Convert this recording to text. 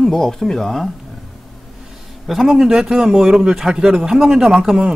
뭐가 없습니다. 삼성전자 하여튼 뭐 여러분들 잘 기다려서 삼성전자만큼은.